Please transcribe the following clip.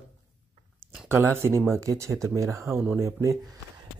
कला सिनेमा के क्षेत्र में रहा। उन्होंने अपने